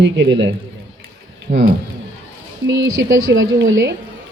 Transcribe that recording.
हे केलेलं आहे. हां. मी शीतल शिवाजी होले.